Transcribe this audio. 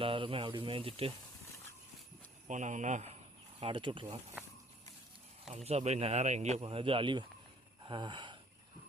எல்லாருமே அப்படி மேய்ஞ்சிட்டு போனாங்கன்னா அடைச்சி விட்றலாம். அம்சா பை நேராக எங்கேயோ போனது அழி.